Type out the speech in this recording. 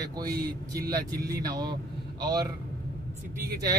कोई चिल्ला चिल्ली ना हो। और सिटी के चाहे।